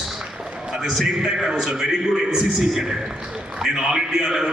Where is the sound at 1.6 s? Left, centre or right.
Centre.